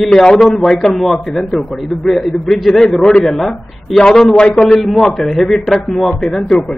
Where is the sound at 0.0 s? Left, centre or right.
Centre.